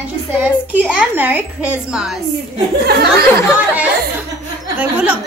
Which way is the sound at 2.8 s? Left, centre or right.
Right.